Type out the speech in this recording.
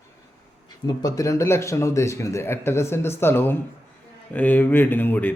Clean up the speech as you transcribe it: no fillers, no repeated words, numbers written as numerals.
32 ലക്ഷമാണ് ഉദ്ദേശിക്കുന്നത്. 8.5 സെൻറ്റ് സ്ഥലവും വീടിനും കൂടി.